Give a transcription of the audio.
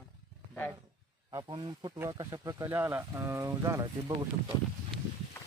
काय? आपण फुटवा कशा प्रकारे आला झाला ते बघू शकतो.